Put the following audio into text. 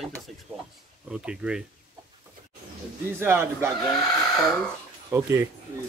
5 to 6 pounds. Okay, great. These are the black giant fowls. Okay.